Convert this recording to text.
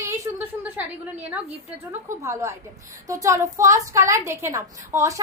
এই সুন্দর সুন্দর শাড়িগুলো নিয়ে নাও, গিফটের জন্য খুব ভালো আইটেম। তো চলো ফার্স্ট কালার দেখে নাও।